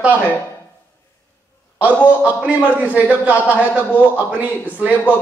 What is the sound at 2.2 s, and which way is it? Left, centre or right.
A man's voice, centre.